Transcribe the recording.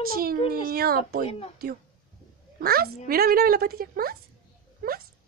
Chini, Dios. ¿Más? Mira, mira la patilla. ¿Más? ¿Más?